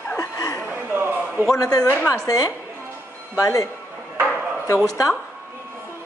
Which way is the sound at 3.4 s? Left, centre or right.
Left.